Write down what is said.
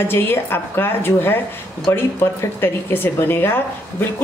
जाइए आपका जो है बड़ी परफेक्ट तरीके से बनेगा, बिल्कुल।